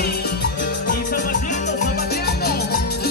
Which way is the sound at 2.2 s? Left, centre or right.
Left.